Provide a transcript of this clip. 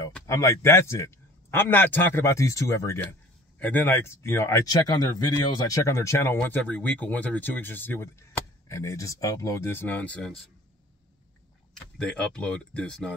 I'm like, that's it. I'm not talking about these two ever again. And then I check on their videos. I check on their channel once every week or once every 2 weeks just to see what, and they just upload this nonsense. They upload this nonsense.